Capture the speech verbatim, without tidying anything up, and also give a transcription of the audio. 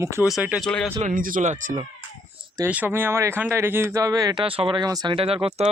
মুখী ওই সাইডটায় চলে গেছিলো, নিচে চলে যাচ্ছিলো। তো এইসব নিয়ে আমার এখানটায় রেখে দিতে হবে। এটা সবার আগে আমার স্যানিটাইজার করতে হবে।